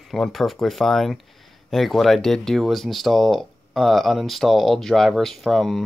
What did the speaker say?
Went perfectly fine. I think what I did do was uninstall old drivers from